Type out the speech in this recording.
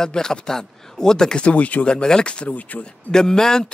Bay qabtaan, waddan kasta way joogaan, magaalo kastana way joogaan dhammaan.